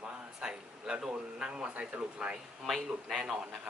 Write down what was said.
ว่าใส่แล้วโดนนั่งมอเตอร์ไซค์จะหลุดไหมไม่หลุดแน่นอนนะครับ